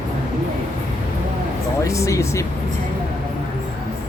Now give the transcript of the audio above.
140